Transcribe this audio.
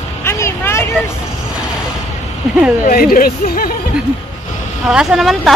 I mean, riders. Riders. Oh, asa naman ta?